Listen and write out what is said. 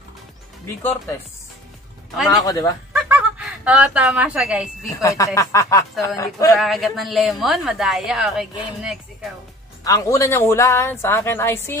Viy Cortez. Tama ako, di ba? Oo, tama siya, guys. Viy Cortez. So, hindi po siya kakagat ng lemon. Madaya. Okay, game next. Ikaw. Ang una niyang hulaan sa akin ay si